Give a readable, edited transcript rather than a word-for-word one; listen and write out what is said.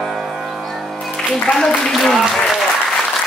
Il ballo di Lilù.